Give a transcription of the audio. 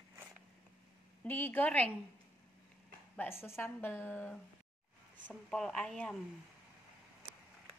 Digoreng. Bakso sambal, sempol ayam.